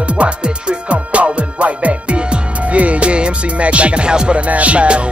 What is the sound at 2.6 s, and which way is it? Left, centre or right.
Music, right.